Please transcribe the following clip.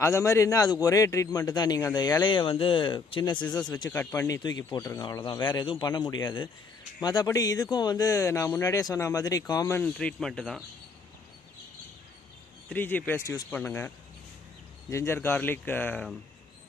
அதை மாதிரி இருந்தால் அதுக்கு ஒரே ட்ரீட்மெண்ட்டு தான். நீங்கள் அந்த இலையை வந்து சின்ன சிசர்ஸ் வச்சு கட் பண்ணி தூக்கி போட்டுருங்க, அவ்வளோதான். வேறு எதுவும் பண்ண முடியாது. மற்றபடி இதுக்கும் வந்து நான் முன்னாடியே சொன்ன மாதிரி காமன் ட்ரீட்மெண்ட்டு தான். 3G paste use பண்ணுங்கள். Ginger garlic.